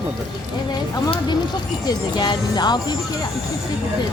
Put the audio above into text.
Mıdır? Evet ama demin çok titredi geldiğinde. 6-7 kere üst üste titredi.